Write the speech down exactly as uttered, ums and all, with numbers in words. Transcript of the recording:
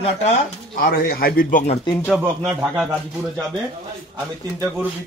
আর hybrid বকনা, তিনটা বকনা ঢাকা গাজীপুরে যাবে। আমি তিনটা গরু।